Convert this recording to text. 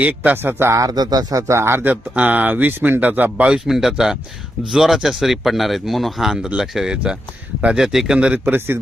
1 तासाचा, अर्धा तासाचा, अर्ध्या 20 मिनिटाचा, 22 मिनिटाचा जोराच्या सरी पडणार आहेत, म्हणून हा अंदाज लक्षात घ्यायचा. राज्यात एकंदरीत परिस्थिती.